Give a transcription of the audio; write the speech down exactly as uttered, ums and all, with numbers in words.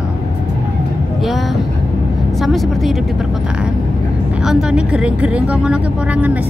Ya, sama seperti hidup di perkotaan. Nek ontone gering-gering kok ngono ki ora ngenes.